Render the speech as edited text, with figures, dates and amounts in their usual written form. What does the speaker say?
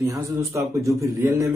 यहाँ से दोस्तों आपको जो भी रियल नेम